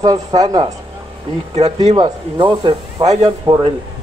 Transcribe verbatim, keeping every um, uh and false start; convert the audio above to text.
Sanas y creativas y no se fallan por el.